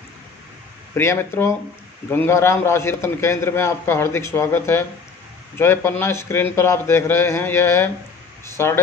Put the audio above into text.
प्रिय मित्रों, गंगाराम राशि रत्न केंद्र में आपका हार्दिक स्वागत है। जो ये पन्ना स्क्रीन पर आप देख रहे हैं, यह है।